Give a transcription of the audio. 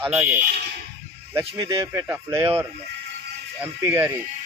అలాగే లక్ష్మీదేవిపేట ఫ్లైఓవర్ను ఎంపీ గారి